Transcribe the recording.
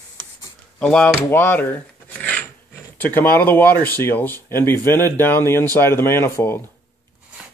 Allows water to come out of the water seals and be vented down the inside of the manifold.